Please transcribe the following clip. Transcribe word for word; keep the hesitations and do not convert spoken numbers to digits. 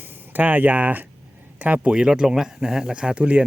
ค่ายา ค่าปุ๋ยลดลงแล้วนะฮะราคาทุเรียน